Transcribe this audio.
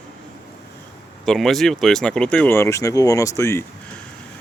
Тормозів, тобто накрутив, на ручнику воно стоїть.